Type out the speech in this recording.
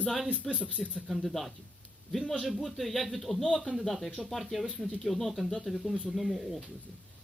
Загальний список всіх цих кандидатів. Він може бути як від одного кандидата, якщо партія висуне тільки одного кандидата в якомусь одному окрузі.